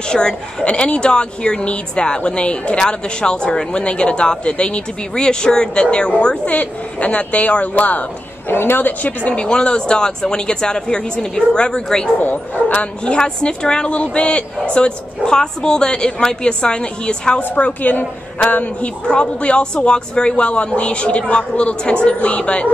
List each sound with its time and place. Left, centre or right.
0.1 s a woman's voice: centre; by 8.0 s left
8.5 s speech: left
8.8 s speech: left
9.3 s a woman's voice: left
12.2 s speech: left
12.7 s a woman's voice: left
17.4 s speech: left
19.0 s a woman's voice: left